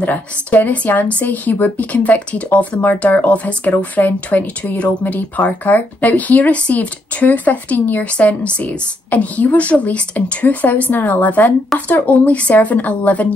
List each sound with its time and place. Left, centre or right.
0.0 s speech: left